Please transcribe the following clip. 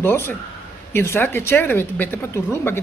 12. Y entonces, ah, qué chévere, vete, vete para tu rumba, que